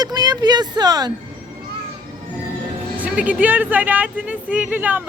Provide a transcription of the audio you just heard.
Mı yapıyorsun? Şimdi gidiyoruz Alaaddin'in sihirli lambası.